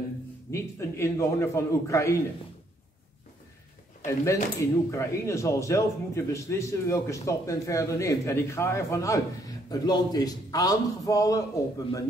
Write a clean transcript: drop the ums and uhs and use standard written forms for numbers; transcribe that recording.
Niet een inwoner van Oekraïne. En men in Oekraïne zal zelf moeten beslissen welke stap men verder neemt. En ik ga ervan uit, het land is aangevallen op een manier.